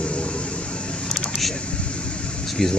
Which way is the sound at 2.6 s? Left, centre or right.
Centre.